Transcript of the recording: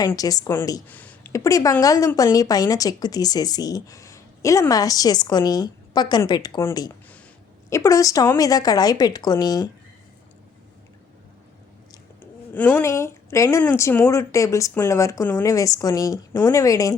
Grind చేసుకోండి. ఇప్పుడు ఈ బంగాళదుంపల్ని పైన చెక్కు తీసేసి ఇలా మ్యాష్ చేసుకొని పక్కన పెట్టుకోండి. ఇప్పుడు స్టవ్ మీద కడాయి పెట్టుకొని నూనె 2 నుంచి 3 టేబుల్ స్పూన్ల వరకు నూనె వేసుకొని నూనె వేడైన